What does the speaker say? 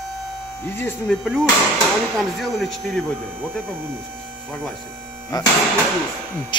Единственный плюс, что они там сделали 4 ВД. Вот это плюс, согласен. Единственный плюс.